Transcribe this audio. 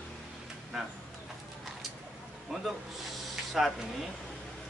Nah, untuk saat ini.